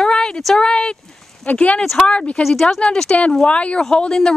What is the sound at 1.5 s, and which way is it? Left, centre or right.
Speech, left.